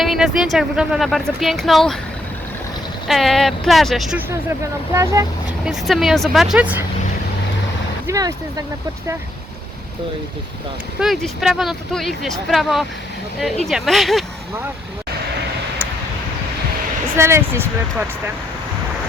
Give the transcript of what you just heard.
Przynajmniej na zdjęciach wygląda na bardzo piękną plażę, sztuczną zrobioną plażę, więc chcemy ją zobaczyć. Gdzie miałeś ten znak na pocztę? Tu i gdzieś w prawo. Tu i gdzieś w prawo, no to tu i gdzieś w prawo idziemy. Znaleźliśmy pocztę.